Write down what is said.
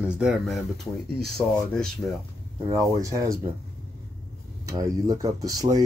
Is there, man, between Esau and Ishmael, and it always has been. You look up the slave.